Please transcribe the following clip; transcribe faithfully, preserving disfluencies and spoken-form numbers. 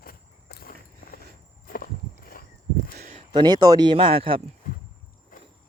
ตัวนี้โตดีมากครับ